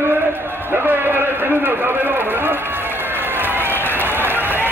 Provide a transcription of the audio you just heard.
လက်ခုပ်လည်း ကျေးဇူးတော်စားပေးတော့မလား။